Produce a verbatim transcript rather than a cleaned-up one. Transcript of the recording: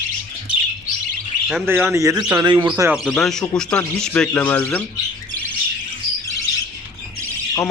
Hem de yani yedi tane yumurta yaptı. Ben şu kuştan hiç beklemezdim. Ama